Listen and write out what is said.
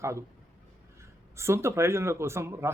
కాదు. సొంత ప్రయోజనాల కోసం.